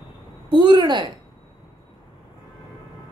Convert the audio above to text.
पूर्ण आहे.